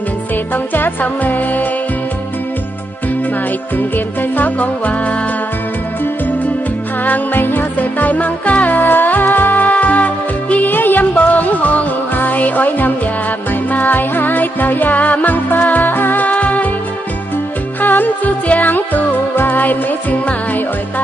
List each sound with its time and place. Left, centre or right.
0.5 s music: left
3.8 s music: left
7.0 s music: left
17.7 s music: left